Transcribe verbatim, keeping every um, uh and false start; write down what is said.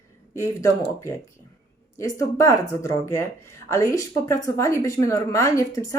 jej w domu opieki. Jest to bardzo drogie, ale jeśli popracowalibyśmy normalnie w tym samym